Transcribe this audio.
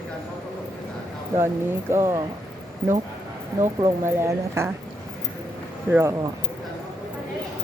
ตอนนี้ก็ นกลงมาแล้วนะคะ รอ